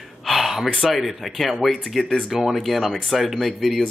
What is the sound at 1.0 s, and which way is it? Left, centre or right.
Speech, centre.